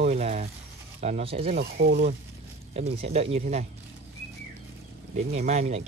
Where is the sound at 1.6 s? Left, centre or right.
Right.